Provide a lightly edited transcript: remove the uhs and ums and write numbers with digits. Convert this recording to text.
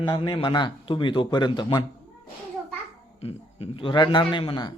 रडणार नाही म्हणा तुम्ही तोपर्यंत म्हण. तू रडणार नाही म्हणा.